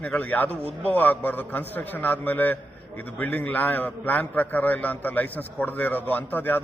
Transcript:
ಯಾವುದು ಉದ್ಭವ ಆಗಬಾರ್ದು. ಕನ್ಸ್ಟ್ರಕ್ಷನ್ ಆದಮೇಲೆ ಇದು ಬಿಲ್ಡಿಂಗ್ ಪ್ಲಾನ್ ಪ್ರಕಾರ ಇಲ್ಲ ಅಂತ ಲೈಸೆನ್ಸ್ ಕೊಡದೇ ಇರೋದು, ಅಂಥದ್ದು ಯಾವುದು.